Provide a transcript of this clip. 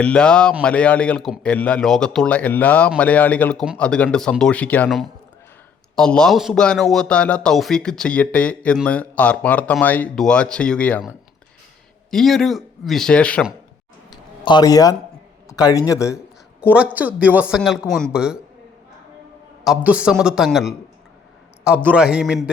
എല്ലാ മലയാളികൾക്കും, എല്ലാ ലോകത്തുള്ള എല്ലാ മലയാളികൾക്കും അത് കണ്ട് സന്തോഷിക്കാനും അള്ളാഹു സുബ്ഹാനഹു വ തആല തൗഫീക്ക് ചെയ്യട്ടെ എന്ന് ആത്മാർത്ഥമായി ദുആ ചെയ്യുകയാണ്. ഈയൊരു വിശേഷം അറിയാൻ കഴിഞ്ഞത് കുറച്ച് ദിവസങ്ങൾക്ക് മുൻപ് അബ്ദുസ്സമദ് തങ്ങൾ അബ്ദുറഹീമിന്റെ.